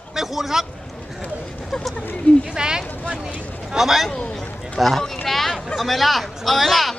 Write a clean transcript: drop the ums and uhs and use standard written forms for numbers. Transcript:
ไม่คูณครับ พี่แบงค์วันนี้ เอาไหม ถูกอีกแล้ว เอาไหมล่ะ เอาไหมล่ะ